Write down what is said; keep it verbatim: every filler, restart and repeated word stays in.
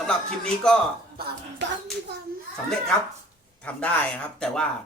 สำหรับคลิปนี้ก็ สำเร็จครับทำได้ครับ แต่ว่า